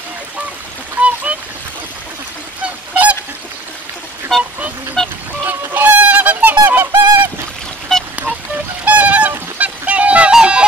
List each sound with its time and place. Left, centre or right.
1.0 s splash: right
2.6 s goose: right
4.3 s vehicle: centre
5.0 s a sound: centre
5.5 s fowl: right
6.7 s goose: right
7.9 s a sound: centre
8.8 s goose: right
9.6 s a sound: right
10.3 s music: right